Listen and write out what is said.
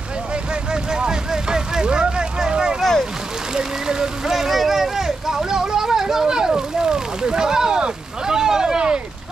Habis.